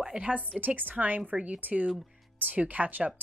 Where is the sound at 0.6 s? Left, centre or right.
Right.